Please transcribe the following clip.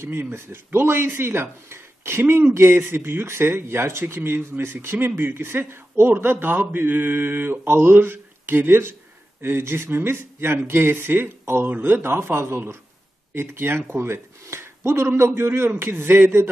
İvmesidir. Dolayısıyla kimin G'si büyükse, yer çekimi ivmesi kimin büyük ise orada daha ağır gelir cismimiz. Yani G'si, ağırlığı daha fazla olur. Etkiyen kuvvet. Bu durumda görüyorum ki Z'de